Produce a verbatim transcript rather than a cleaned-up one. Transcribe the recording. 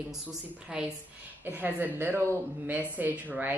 Ngisusa price. It has a little message right.